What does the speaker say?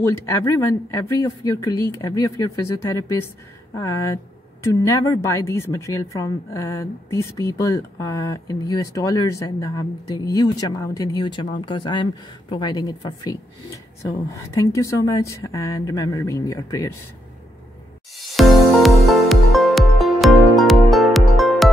Everyone, every of your colleague, every of your physiotherapists to never buy these material from these people in US dollars and the huge amount, in huge amount, because I am providing it for free. So thank you so much, and remember me in your prayers.